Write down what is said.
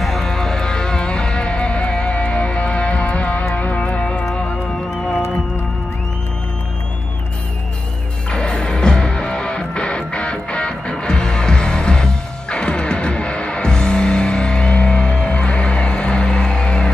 (no speech)